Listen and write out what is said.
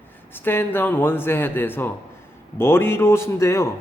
Stand on one's head에서 머리로 선대요.